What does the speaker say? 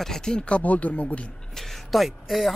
فتحتين cup holder موجودين. طيب.